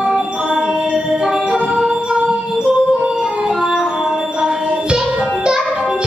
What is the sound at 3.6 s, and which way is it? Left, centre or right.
Music, centre.